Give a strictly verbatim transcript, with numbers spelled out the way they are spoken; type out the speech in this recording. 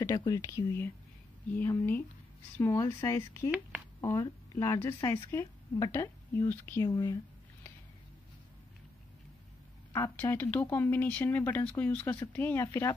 Decorate की हुई है। ये हमने स्मॉल साइज़ के और लार्जर साइज़ के बटन यूज़ किए हुए हैं। आप चाहे तो दो कॉम्बिनेशन में बटन्स को यूज़ कर सकते हैं या फिर आप।